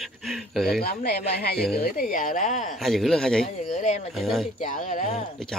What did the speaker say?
Được lắm đây em ơi, 2 giờ rưỡi tới giờ đó. 2 giờ rưỡi luôn hả chị? 2 giờ rưỡi em là chị tới đi chợ rồi đó. Đi chợ.